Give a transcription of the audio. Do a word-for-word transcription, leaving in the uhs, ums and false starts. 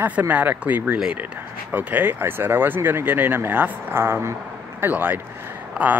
Mathematically related. Okay, I said I wasn't gonna get into math. Um, I lied. Um,